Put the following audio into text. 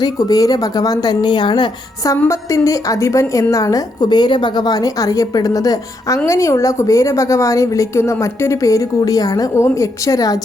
കുബേര ഭഗവാൻ തന്നെയാണ്. സമ്പത്തിന്റെ അധിപൻ എന്നാണ് കുബേര ഭഗവാനെ അറിയപ്പെടുന്നത്. അങ്ങനെയുള്ള കുബേര ഭഗവാനെ വിളിക്കുന്ന മറ്റൊരു പേര് കൂടിയാണ് ഓം യക്ഷരാജ.